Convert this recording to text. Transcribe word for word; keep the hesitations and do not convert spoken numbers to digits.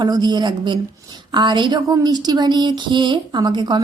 Follow দিয়ে রাখবেন। আর এই রকম মিষ্টি বানিয়ে খেয়ে আমাকে কমেন্ট।